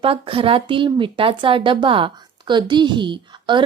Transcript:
स्वयंपाकघरातील मिठाचा डबा कधीही.